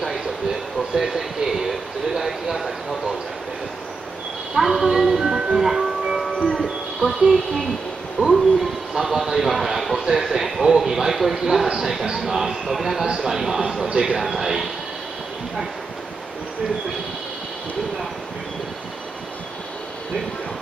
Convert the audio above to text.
快速湖西線経由敦賀駅が先の到着です。 3番乗り場から普通湖西線近江 3番乗り場から湖西線近江舞子行きが発車いたします。扉が閉まります。ご注意ください。湖西線敦賀行きです。電車。